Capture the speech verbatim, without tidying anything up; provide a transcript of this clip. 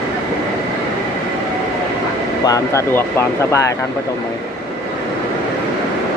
ความสะดวกความสบายท่านผู้ชมเลย